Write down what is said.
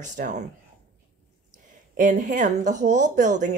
In him the whole building